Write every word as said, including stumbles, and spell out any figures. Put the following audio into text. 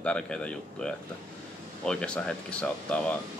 Tärkeitä juttuja, että oikeassa hetkissä ottaa vaan.